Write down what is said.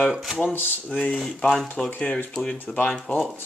So once the bind plug here is plugged into the bind port,